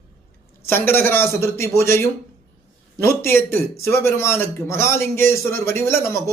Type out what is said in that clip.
சங்கடகரா சதுர்த்தி பூஜையும் 108 சிவபெருமானுக்கு மகாலிங்கேஸ்வரர் வடிவில் நம்ம